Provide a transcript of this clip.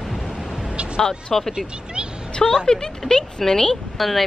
Oh, 12:53. 12:53. Thanks, Minnie. And I